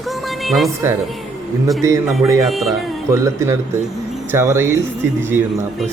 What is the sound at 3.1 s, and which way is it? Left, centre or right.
Speech, centre.